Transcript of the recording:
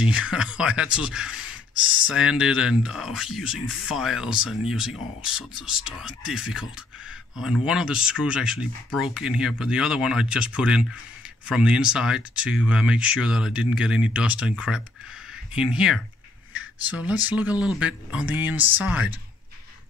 I had to sand it and using files and using all sorts of stuff. Difficult. And one of the screws actually broke in here, but the other one I just put in from the inside to make sure that I didn't get any dust and crap in here. So let's look a little bit on the inside.